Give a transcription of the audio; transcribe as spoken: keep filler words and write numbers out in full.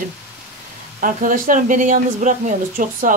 Arkadaşlarım beni yalnız bırakmıyorsunuz. Çok sağ olun.